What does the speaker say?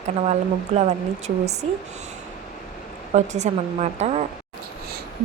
పక్కన వాళ్ళ ముగ్గులు అవన్నీ చూసి వచ్చేసామన్నమాట.